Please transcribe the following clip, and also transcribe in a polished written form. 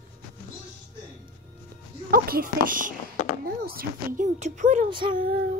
Okay, fish. Now it's time for you to put us out.